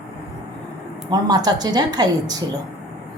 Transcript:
আমার মা চাচিরা খাইয়েছিল।